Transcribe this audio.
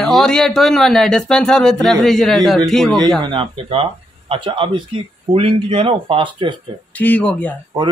और ये 2 in 1 है, dispenser with refrigerator. ठीक हो गया, मैंने आपसे कहा। अच्छा, अब इसकी कूलिंग की जो है ना वो फास्टेस्ट है। ठीक हो गया। और।